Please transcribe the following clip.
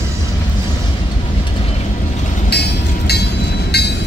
(no speech)